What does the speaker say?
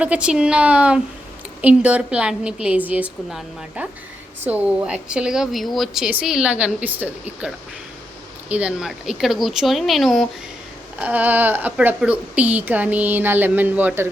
ఒక చిన్న ఇండోర్ ప్లాంట్ని ప్లేస్ చేసుకున్నాను అనమాట. సో యాక్చువల్గా వ్యూ వచ్చేసి ఇలా కనిపిస్తుంది ఇక్కడ, ఇదనమాట. ఇక్కడ కూర్చొని నేను అప్పుడప్పుడు టీ కానీ నా లెమన్ వాటర్.